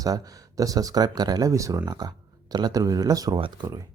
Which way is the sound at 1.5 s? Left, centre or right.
Right.